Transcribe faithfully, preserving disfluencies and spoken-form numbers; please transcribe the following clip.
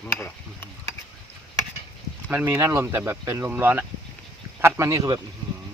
มันมีนั่นลมแต่แบบเป็นลมร้อนอะ พัดมานี่คือแบบอื้อหือ